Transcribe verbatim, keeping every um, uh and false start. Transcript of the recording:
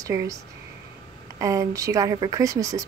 And she got her for Christmas this